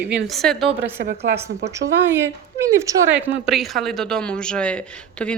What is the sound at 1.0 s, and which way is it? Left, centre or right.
Speech, right.